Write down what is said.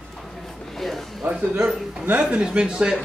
Yes. Like I said, nothing has been set in